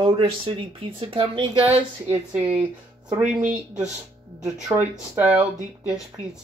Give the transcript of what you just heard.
MotorCity Pizza Company, guys. It's a 3-meat Detroit-style deep dish pizza.